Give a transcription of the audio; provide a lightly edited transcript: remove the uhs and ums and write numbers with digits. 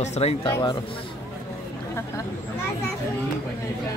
30 varos.